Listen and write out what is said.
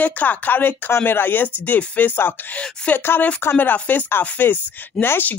Nneka carry camera yesterday face her, carry camera face her face. Na she.